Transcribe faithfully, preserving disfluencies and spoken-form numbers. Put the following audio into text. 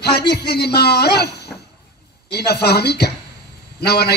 Hadithi ni maarufu, inafahamika na wana.